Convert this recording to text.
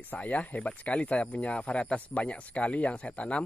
Saya hebat sekali, saya punya varietas banyak sekali yang saya tanam.